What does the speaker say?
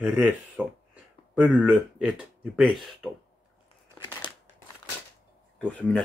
Resso. Pöllö et pesto. Tuossa minä.